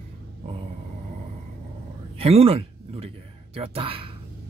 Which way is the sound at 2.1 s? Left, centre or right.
Right.